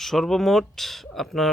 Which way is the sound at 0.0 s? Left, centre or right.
Centre.